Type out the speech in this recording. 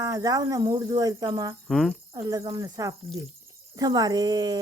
જાઓ ને મૂળ દ્વારકામાં એટલે તમને સાપ દે તમારે.